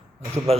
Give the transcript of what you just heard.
Shu.